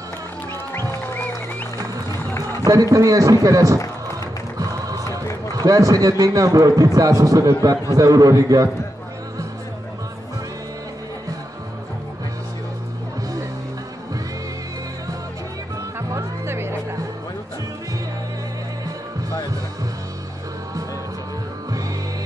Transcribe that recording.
Szerintem ilyen sikeres versenyed még nem volt itt 125-ben az Euroringen. Hát most nem érek rá.